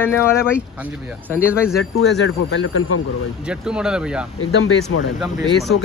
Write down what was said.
रहने वाला है भाई। हाँ जी भैया। संदेश भाई Z2 या Z4 पहले कंफर्म करो भाई। Z2 model है भैया, एकदम बेस मॉडल। एकदम बेस।